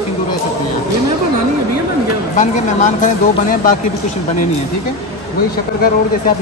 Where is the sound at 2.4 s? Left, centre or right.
Left.